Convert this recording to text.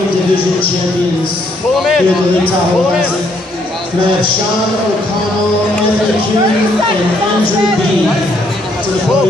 Division champions here at the Lake Tahoe Classic. Can I have Sean O'Connell, Anthony Kuhn, and Andrew B. to the podium?